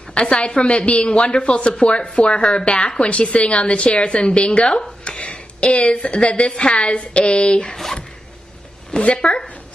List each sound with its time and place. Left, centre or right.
0.3 s a woman's voice: left
7.7 s speech: centre
8.9 s a woman's voice: left